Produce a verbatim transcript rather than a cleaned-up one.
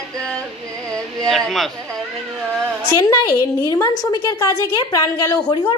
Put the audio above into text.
এক মাস। চেন্নাইয়ে নির্মাণ শ্রমিকের কাজে গিয়ে প্রাণ গেল হরিহর।